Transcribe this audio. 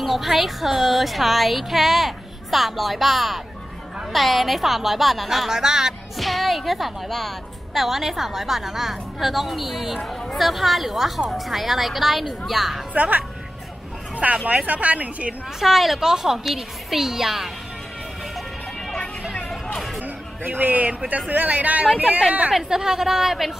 งบให้เคอใช้แค่ 300 บาท แต่ใน 300 บาทนั้นอะ 300 บาท ใช่แค่ 300 บาท แต่ว่าใน 300 บาทนั้นอะเธอต้องมีเสื้อผ้าหรือว่าของใช้อะไรก็ได้หนึ่งอย่าง เสื้อผ้า300เสื้อผ้าหนึ่งชิ้น ใช่แล้วก็ของกินอีก 4 อย่าง อีเวนกูจะซื้ออะไรได้วะ ไม่จำเป็นต้องเป็นเสื้อผ้าก็ได้เป็น